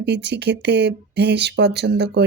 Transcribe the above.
বিচি খেতে বেশ পছন্দ করি।